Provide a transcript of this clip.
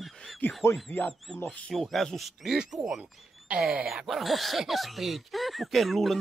que foi enviado por nosso Senhor Jesus Cristo, homem. É, agora você respeite, porque Lula.